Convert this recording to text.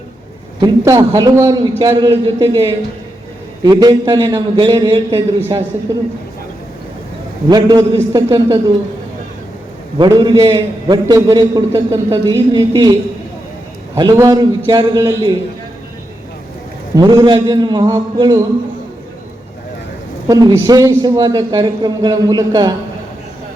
ಇಂಥ ಹಲವಾರು ವಿಚಾರಗಳ ಜೊತೆಗೆ ಇದೇ ತಾನೇ ನಮ್ಮ ಗೆಳೆಯರು ಹೇಳ್ತಾ ಇದ್ರು, ಶಾಸಕರು ಬ್ಲಡ್ ಒದಗಿಸ್ತಕ್ಕಂಥದ್ದು, ಬಡವರಿಗೆ ಬಟ್ಟೆ ಬರೆ ಕೊಡ್ತಕ್ಕಂಥದ್ದು, ಈ ರೀತಿ ಹಲವಾರು ವಿಚಾರಗಳಲ್ಲಿ ಮುರುಘರಾಜೇಂದ್ರ ಮಹಾಪ್ರಭುಗಳು ಒಂದು ವಿಶೇಷವಾದ ಕಾರ್ಯಕ್ರಮಗಳ ಮೂಲಕ.